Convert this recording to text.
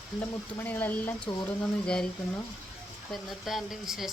എന്റെ മുത്തുമണികളെല്ലാം ചോറുന്നെന്ന് വിചാരിക്കുന്നു. അപ്പോൾ ഇന്നത്തെ എന്റെ വിശേഷം.